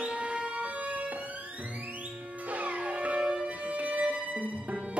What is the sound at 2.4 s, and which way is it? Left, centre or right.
Music, right.